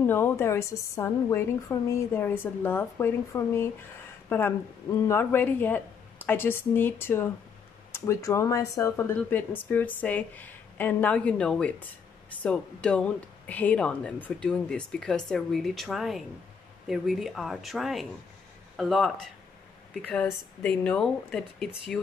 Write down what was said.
Know there is a sun waiting for me, there is a love waiting for me, but I'm not ready yet. I just need to withdraw myself a little bit, and Spirit say, and now you know it. So don't hate on them for doing this, because they're really trying. They really are trying a lot, because they know that it's you.